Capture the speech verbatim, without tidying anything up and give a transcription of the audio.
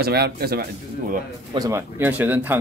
为什么要？为什么？为什么？因为学生烫。